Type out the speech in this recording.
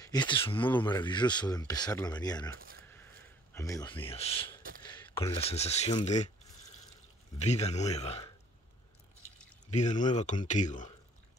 Este es un modo maravilloso de empezar la mañana, amigos míos, con la sensación de vida nueva, vida nueva contigo.